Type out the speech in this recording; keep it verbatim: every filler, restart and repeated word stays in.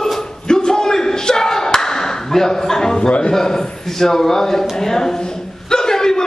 You told me, shut up! Yeah. Right. Yeah. So right. Yeah. Look at me when